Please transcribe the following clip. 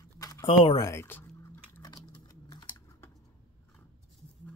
All right.